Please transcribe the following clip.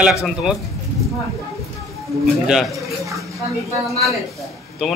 ଲାଗସନ୍ ତୁମର? ଭଞ୍ଜା। ତୁମର।